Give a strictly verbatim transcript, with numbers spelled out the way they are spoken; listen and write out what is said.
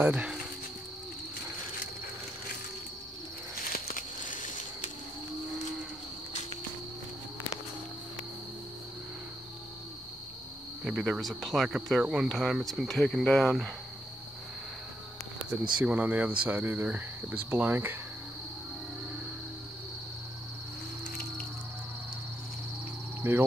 Maybe there was a plaque up there at one time. It's been taken down. I didn't see one on the other side either. It was blank. Needle.